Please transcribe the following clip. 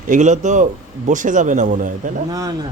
এগুলো তো বসে যাবে না মনে হয়, তাই না? না না।